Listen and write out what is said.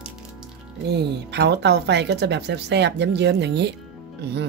นี่เผาเตาไฟก็จะแบบแซ่บๆเยิ้มๆอย่างนี้